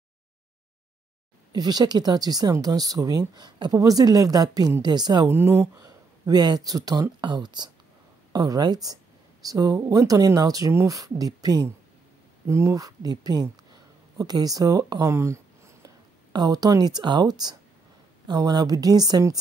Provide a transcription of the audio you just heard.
If you check it out, you see I'm done sewing. I purposely left that pin there so I will know where to turn out. All right, so when turning out, remove the pin. Remove the pin. Okay, so I'll turn it out, and when I'll be doing same